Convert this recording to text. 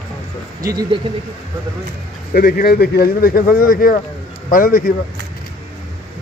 जी जी, देखें देखिए। ये देखिएगा, ये देखिएगा जी, देखिए सर, ये देखिएगा, फाइनल देखिएगा।